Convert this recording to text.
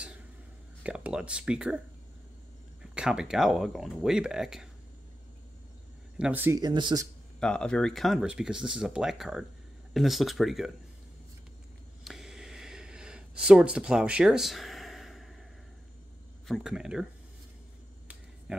Got Blood Speaker. Kamigawa going way back. Now see, and this is a very converse because this is a black card, and this looks pretty good. Swords to Plowshares from Commander. And